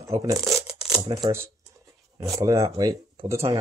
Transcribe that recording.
Open it. Open it first. And pull it out. Wait. Pull the tongue out.